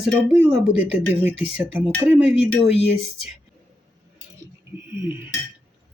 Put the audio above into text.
Зробила, будете дивитися, там окреме відео є.